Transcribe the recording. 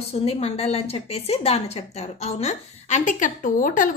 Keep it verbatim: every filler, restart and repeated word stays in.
వస్తుంది మండల్ అని చెప్పేసి దాన్ని చెప్తారు, అవునా? అంటే ఇక్కడ టోటల్.